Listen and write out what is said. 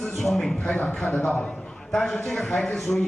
聪明，台长看得到的，但是这个孩子属于。